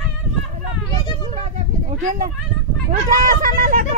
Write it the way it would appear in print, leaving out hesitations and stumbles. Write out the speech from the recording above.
उठे ना, उठा, ऐसा ना लग।